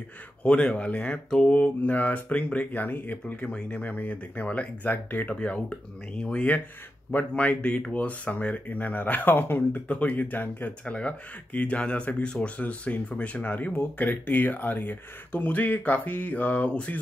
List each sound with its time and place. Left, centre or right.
0.4 s speech: centre; by 9.6 s left
9.7 s speech: left